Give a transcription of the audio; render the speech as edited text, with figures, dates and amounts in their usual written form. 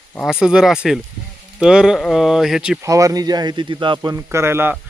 असं जर असेल तर ह्याची फवारणी जी आहे ती तिथं आपण करायला.